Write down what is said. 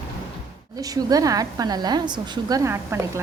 வந்து sugar add பண்ணலை. So sugar add பண்ணிக்கலாம்.